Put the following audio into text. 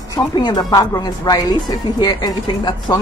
Chomping in the background is Riley, so if you hear anything, that song.